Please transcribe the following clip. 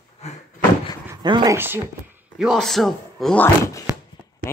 And make sure you also like.